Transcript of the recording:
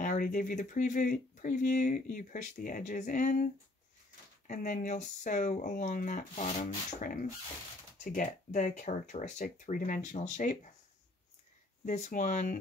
I already gave you the preview. You push the edges in, and then you'll sew along that bottom trim to get the characteristic three-dimensional shape. This one